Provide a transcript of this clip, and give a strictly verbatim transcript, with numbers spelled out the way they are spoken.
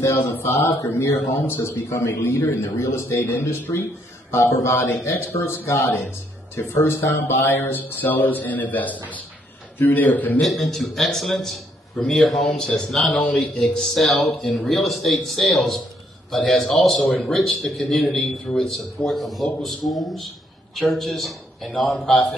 thousand five, Premier Homes has become a leader in the real estate industry by providing expert guidance to first-time buyers, sellers, and investors. Through their commitment to excellence, Premier Homes has not only excelled in real estate sales, but has also enriched the community through its support of local schools, churches, and nonprofit.